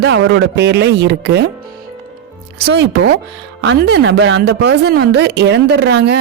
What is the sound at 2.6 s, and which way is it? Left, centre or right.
Speech, right.